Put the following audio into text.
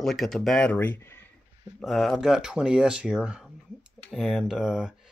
Look at the battery. I've got 20S here, and